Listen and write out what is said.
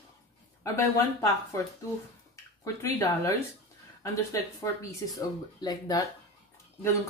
I buy one pack for $3, and there's like 4 pieces of like that. Ganun.